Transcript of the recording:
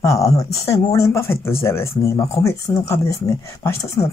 実際ウォーレン・バフェット自体はですね、個別の株ですね。一つの